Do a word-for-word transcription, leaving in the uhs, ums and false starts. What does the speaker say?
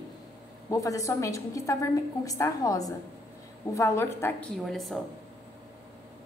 Vou fazer somente com o que tá vermelho, com o que está rosa. O valor que tá aqui, olha só.